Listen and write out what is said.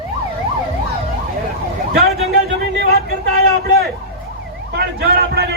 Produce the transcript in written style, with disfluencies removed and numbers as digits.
જળ, જંગલ, જમીનની વાત કરતા આયા આપણે, પણ જળ આપણા.